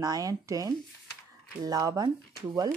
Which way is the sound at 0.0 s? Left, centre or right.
Right.